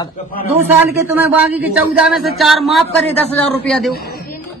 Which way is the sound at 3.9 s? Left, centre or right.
Left.